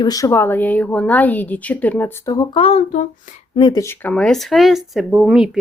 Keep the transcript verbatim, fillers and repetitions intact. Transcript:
Вишивала я його на аїді чотирнадцятого каунту ниточками С Х С, це був мій.